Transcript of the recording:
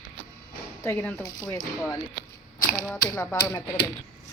తగినంత ఉప్పు వేసుకోవాలి. తర్వాత ఇలా బాగా మెత్తగా దంచు.